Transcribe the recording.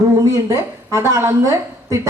ഭൂമിയുണ്ട്. അത് അളന്ന് തിട്ട.